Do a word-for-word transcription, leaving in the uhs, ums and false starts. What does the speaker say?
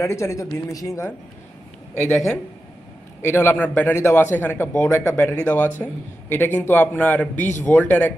Battery চালিত drill machine gun. এই দেখেন, এটা হলো আপনার ব্যাটারি দেওয়া আছে, এখানে একটা বড় একটা ব্যাটারি দেওয়া আছে। এটা কিন্তু আপনার বিশ ভোল্টের।